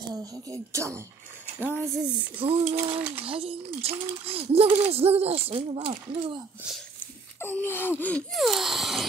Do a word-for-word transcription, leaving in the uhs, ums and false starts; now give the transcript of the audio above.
Coming. Guys, this is coming. Look at this, look at this. Look about, look about. Oh no. No.